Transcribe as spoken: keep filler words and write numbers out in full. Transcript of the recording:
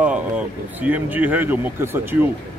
C M G है, जो मुख्य सचिव।